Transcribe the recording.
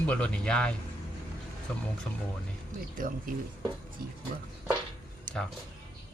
เบิดรถนี่ยาย ส้มองส้มโอนี่ ใบตองสิฉีกบ่ จ้ะ